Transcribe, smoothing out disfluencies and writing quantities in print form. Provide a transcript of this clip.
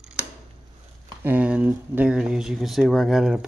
And there it is. You can see where I got it.